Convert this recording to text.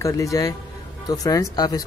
कर ली जाए। तो फ्रेंड्स, आप इसको।